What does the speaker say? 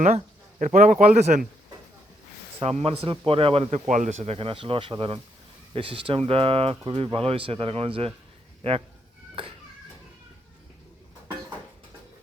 না, এরপর আবার কল দিয়েছেন সাবমার্সেল, পরে আবার এতে কল দিয়েছে। দেখেন আসলে অসাধারণ, এই সিস্টেমটা খুবই ভালো হয়েছে। তার কারণ যে এক।